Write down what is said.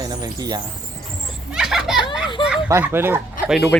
นะเพลงพี่ยา ไป ไปเร็ว ไปดูไป